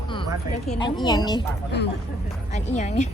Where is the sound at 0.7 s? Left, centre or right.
Centre.